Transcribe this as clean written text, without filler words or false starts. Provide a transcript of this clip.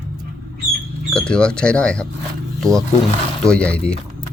ก็ถือว่าใช้ได้ครับ ตัวกุ้งตัวใหญ่ดี